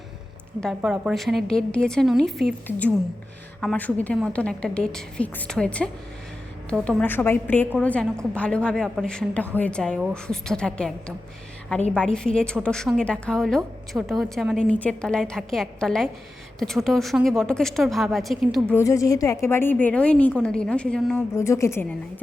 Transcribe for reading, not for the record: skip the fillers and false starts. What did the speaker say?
তারপর অপারেশনের ডেট দিয়েছেন উনি 5 জুন। আমার সুবিধে মতন একটা ডেট ফিক্সড হয়েছে। তো তোমরা সবাই প্রে করো যেন খুব ভালোভাবে অপারেশনটা হয়ে যায়, ও সুস্থ থাকে একদম। আর এই বাড়ি ফিরে ছোটোর সঙ্গে দেখা হলো। ছোটো হচ্ছে আমাদের নিচের তলায় থাকে, একতলায়। তো ছোটোর সঙ্গে বটকেষ্টর ভাব আছে, কিন্তু ব্রজ যেহেতু একেবারেই বেরোয়নি কোনো দিনও, সেজন্য ব্রজকে চেনে না।